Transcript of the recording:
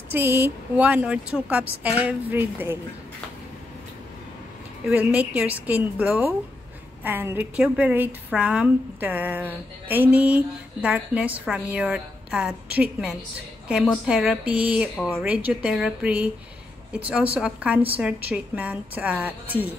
Tea, 1 or 2 cups every day. It will make your skin glow and recuperate from any darkness from your treatment, chemotherapy or radiotherapy. It's also a cancer treatment tea.